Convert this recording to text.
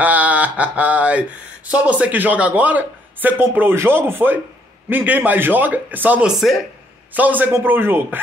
Só você que joga agora? Você comprou o jogo, foi? Ninguém mais joga? Só você? Só você comprou o jogo.